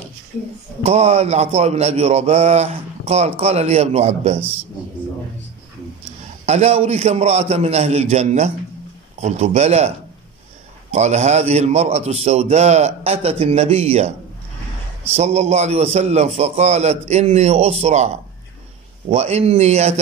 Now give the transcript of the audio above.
قال عطاء بن أبي رباح قال: قال لي ابن عباس: ألا أريك امرأة من أهل الجنة؟ قلت: بلى. قال: هذه المرأة السوداء أتت النبي صلى الله عليه وسلم فقالت: إني أصرع وإني.